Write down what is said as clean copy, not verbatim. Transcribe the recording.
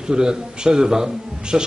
Które przerywa,